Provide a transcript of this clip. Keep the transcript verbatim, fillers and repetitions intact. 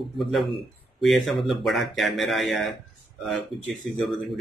मतलब कोई ऐसा मतलब बड़ा कैमरा या अ, कुछ ऐसी जरूरत नहीं।